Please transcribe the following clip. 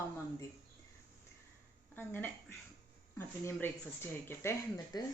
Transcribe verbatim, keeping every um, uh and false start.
മന്തി. അങ്ങനെ അപ്പം ഞാൻ ബ്രേക്ക്ഫാസ്റ്റ് കഴിക്കട്ടെ, എന്നിട്ട്.